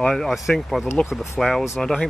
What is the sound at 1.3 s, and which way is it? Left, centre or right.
Speech, centre.